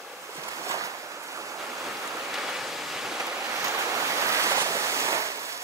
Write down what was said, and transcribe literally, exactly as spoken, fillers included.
(no speech)